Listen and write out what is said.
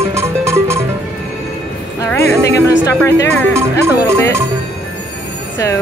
All right, I think I'm gonna stop right there, up a little bit. So.